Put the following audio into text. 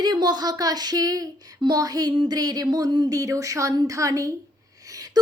মহাকাশে মহেন্দ্রের মন্দির সন্ধানে।